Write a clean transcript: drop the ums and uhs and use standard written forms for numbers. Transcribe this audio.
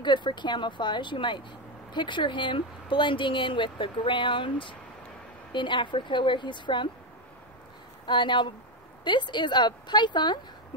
Good for camouflage. You might picture him blending in with the ground in Africa where he's from. Now, this is a python.